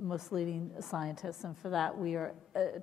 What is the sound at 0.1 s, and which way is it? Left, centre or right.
A woman's voice, centre.